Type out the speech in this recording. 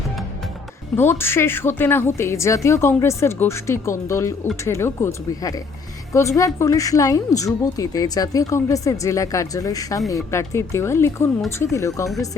Vote শেষ হতে না হতেই জাতীয় কংগ্রেসের গোষ্ঠী কোন্দল উঠে এল কোচবিহারে। কোচবিহার পুলিশ লাইন যুবতীতে জাতীয় কংগ্রেসের জেলা কার্যালয়ের সামনে প্রার্থীর দেওয়াল লিখন মুছে দিল কংগ্রেসের।